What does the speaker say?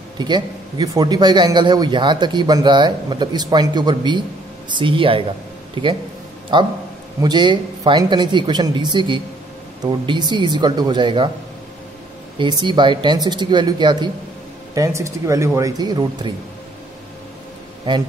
ठीक है, क्योंकि 45 का एंगल है वो यहाँ तक ही बन रहा है, मतलब इस पॉइंट के ऊपर BC ही आएगा। ठीक है, अब मुझे फाइंड करनी थी इक्वेशन DC की, तो DC is equal to हो जाएगा AC by tan 60 की वैल्यू क्या थी, tan 60 की वैल्यू हो रही थी √3 एंड।